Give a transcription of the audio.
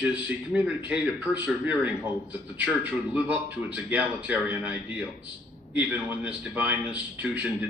He communicated a persevering hope that the church would live up to its egalitarian ideals, even when this divine institution did.